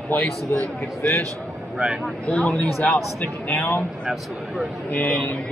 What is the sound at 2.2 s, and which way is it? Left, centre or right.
Speech, centre.